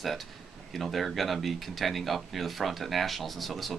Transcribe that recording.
That, you know, they're going to be contending up near the front at nationals, and so this will